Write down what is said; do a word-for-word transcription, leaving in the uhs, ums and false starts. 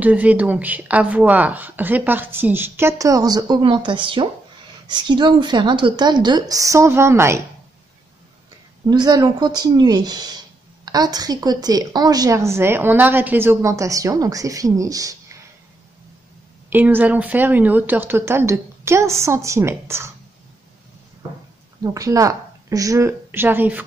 Devez donc avoir réparti quatorze augmentations, ce qui doit vous faire un total de cent vingt mailles. Nous allons continuer à tricoter en jersey. On arrête les augmentations, donc c'est fini. Et nous allons faire une hauteur totale de quinze centimètres. Donc là, je, j'arrive